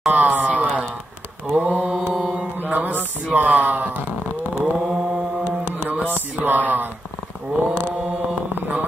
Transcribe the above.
शिवाय। ओम नमः शिवाय। ओम नमः शिवाय। ओम नमः।